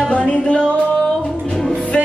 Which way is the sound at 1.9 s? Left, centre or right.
Left.